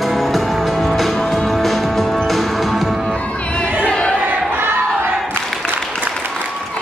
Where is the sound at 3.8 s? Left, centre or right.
Centre.